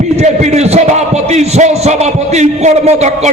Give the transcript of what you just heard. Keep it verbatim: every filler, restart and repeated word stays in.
বিজেপির সভাপতি, সহসভাপতি, কর্মদক্ষ।